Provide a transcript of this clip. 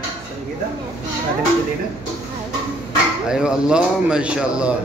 كده هذا هنا. أيوه، الله ما شاء الله.